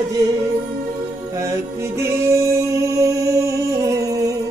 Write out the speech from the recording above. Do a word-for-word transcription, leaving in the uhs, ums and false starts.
যে একদিন।